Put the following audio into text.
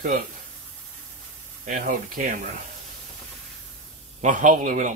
Cook and hold the camera. Well, hopefully we don't.